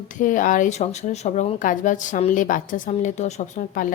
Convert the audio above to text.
আর এই সংসারের সব রকম কাজবাজ সামলে, বাচ্চা সামলে তো সবসময় পার্লার।